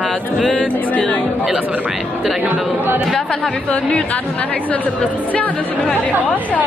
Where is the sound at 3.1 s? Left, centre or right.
Centre; by 5.5 s left.